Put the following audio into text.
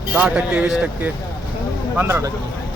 10%, 20%? 15%.